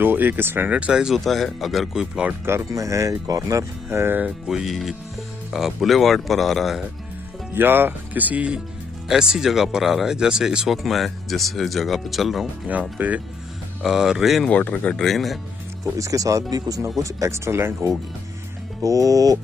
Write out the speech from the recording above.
जो एक standard size होता है, अगर कोई प्लॉट कर्व में है, कॉर्नर है, कोई बुलेवार्ड पर आ रहा है या किसी ऐसी जगह पर आ रहा है, जैसे इस वक्त मैं जिस जगह पे चल रहा हूँ यहाँ पे रेन वाटर का ड्रेन है, तो इसके साथ भी कुछ ना कुछ एक्स्ट्रा लैंड होगी। तो